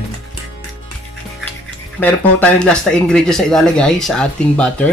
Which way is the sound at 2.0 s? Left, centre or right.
Centre.